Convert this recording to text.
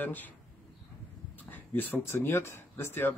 Wie es funktioniert, wisst ihr ja.